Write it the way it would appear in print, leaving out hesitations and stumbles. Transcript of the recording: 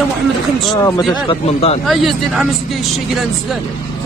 محمد الخمس. ما تشقط من ضان. هيا زين عم سيدي الشيء نزلان.